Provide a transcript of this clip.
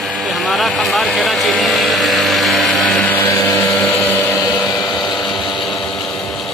ये हमारा खंभार खेड़ा चीनी मिल।